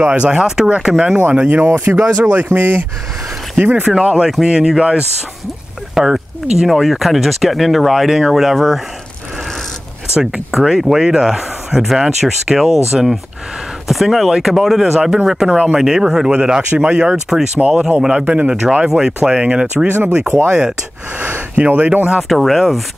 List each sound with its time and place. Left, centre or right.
0.0 s a man's voice: right
1.2 s a man's voice: right
2.5 s speech: right
3.5 s a man's voice: right; by 8.8 s centre
10.5 s speech: centre
15.5 s a man's voice: centre
18.9 s a man's voice: centre
21.2 s a sound: right
21.5 s speech: right
22.3 s speech: centre